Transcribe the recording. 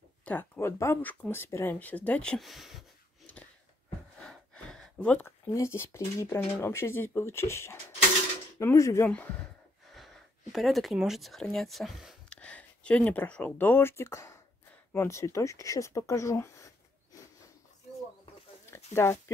Так, вот бабушка, мы собираемся с дачи. Вот как у меня здесь прибрано. Вообще здесь было чище, но мы живем. И порядок не может сохраняться. Сегодня прошел дождик. Вон цветочки сейчас покажу. Да.